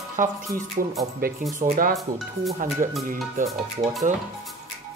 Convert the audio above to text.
Half teaspoon of baking soda to 200 ml of water.